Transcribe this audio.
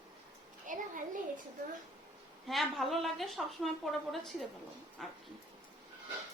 এটা ভালো লেগেছে তো। হ্যাঁ, ভালো লাগে, সবসময় পরে পরে ছিঁড়ে ফেলো আর কি।